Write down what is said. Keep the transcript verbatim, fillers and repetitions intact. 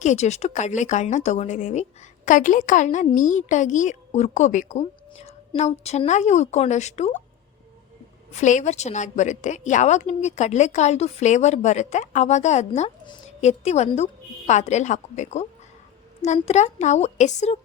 K ಜಿಯಷ್ಟು ಕಡಲೆಕಾಳನ್ನ ತೊಗೊಂಡಿದ್ದೀವಿ. ಕಡಲೆಕಾಳನ್ನ ನೀಟಾಗಿ ಹುರ್ಕೋಬೇಕು. ನಾವು ಚೆನ್ನಾಗಿ ಹುರ್ಕೊಂಡಷ್ಟು ಫ್ಲೇವರ್ ಚೆನ್ನಾಗಿ ಬರುತ್ತೆ. ಯಾವಾಗ ನಿಮಗೆ ಕಡಲೆಕಾಳ್ದು ಫ್ಲೇವರ್ ಬರುತ್ತೆ, ಆವಾಗ ಅದನ್ನ ಎತ್ತಿ ಒಂದು ಪಾತ್ರೆಯಲ್ಲಿ ಹಾಕೋಬೇಕು. ನಂತರ ನಾವು ಹೆಸ್ರು.